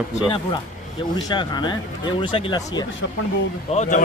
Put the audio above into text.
छेनापोड़ा ये उड़ीसा का खाना है, ये उड़ीसा की लस्सी है। छप्पन भोग। बहुत।